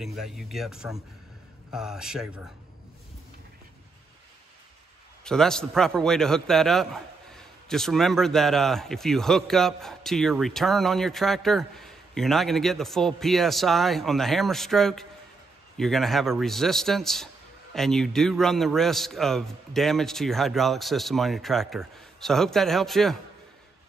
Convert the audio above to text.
That you get from Shaver. So that's the proper way to hook that up. Just remember that if you hook up to your return on your tractor, you're not going to get the full PSI on the hammer stroke. You're going to have a resistance, and you do run the risk of damage to your hydraulic system on your tractor. So I hope that helps you.